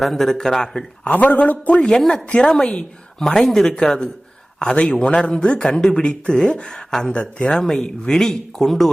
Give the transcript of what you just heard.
பிறந்திருக்கிறார்கள், அவர்களுக்குள் என்ன திறமை மறைந்திருக்கிறது, அதை உணர்ந்து கண்டுபிடித்து அந்த திறமை வெளி கொண்டு.